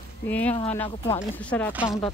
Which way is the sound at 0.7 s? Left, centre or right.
Centre.